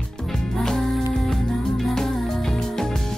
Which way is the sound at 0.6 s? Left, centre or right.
Centre.